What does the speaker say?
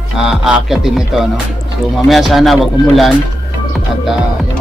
Aakyatin ito, no? So mamaya sana wag umulan at yung